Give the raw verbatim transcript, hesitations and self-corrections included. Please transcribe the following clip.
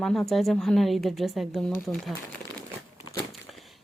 মানহা চায় যে মানহার ঈদের ড্রেস একদম নতুন থাক।